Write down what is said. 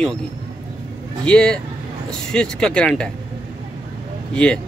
होगी। ये स्विच का करंट है ये।